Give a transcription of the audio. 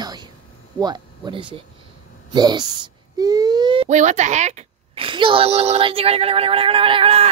Tell you. What? What is it? This. Wait, what the heck?